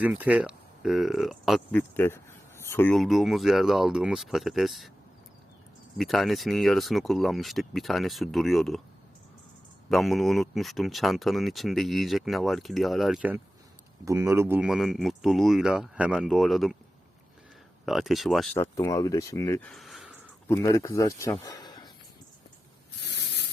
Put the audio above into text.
Bizim Akbük'te soyulduğumuz yerde aldığımız patates. Bir tanesinin yarısını kullanmıştık. Bir tanesi duruyordu. Ben bunu unutmuştum. Çantanın içinde yiyecek ne var ki diye ararken bunları bulmanın mutluluğuyla hemen doğradım. Ve ateşi başlattım abi de şimdi bunları kızartacağım.